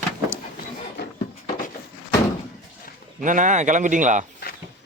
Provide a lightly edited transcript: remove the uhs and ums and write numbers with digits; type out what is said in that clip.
என்னண்ணா கிளம்பிட்டீங்களா?